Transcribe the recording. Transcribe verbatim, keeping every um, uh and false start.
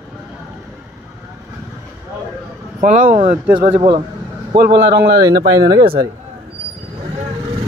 Phone लाऊ, त्यसपछि बोलाउँ। पोल पोलमा रङ लगाएर हिँड्न पाइँदैन क्या यसरी।